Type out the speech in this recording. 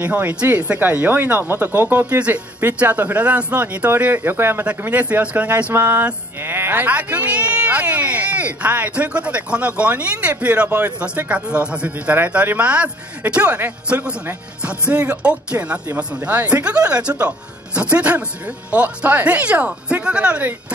日本1位、世界4位の元高校球児、ピッチャーとフラダンスの二刀流、横山拓実です。よろしくお願いします。はい、匠。はい、ということでこの5人でピューロボーイズとして活動させていただいております。今日はね、それこそね、撮影が OK になっていますので、せっかくだからちょっと撮影タイムする？あ、したい。いいじゃん。せっかくなので。